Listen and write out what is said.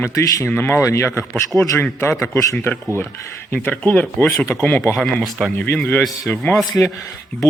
Герметичні, не мали ніяких пошкоджень, та також інтеркулер. Інтеркулер ось у такому поганому стані. Він весь в маслі.